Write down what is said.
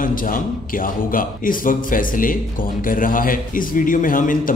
अंजाम क्या होगा? इस वक्त फैसले कौन कर रहा है? इस वीडियो में हम इन।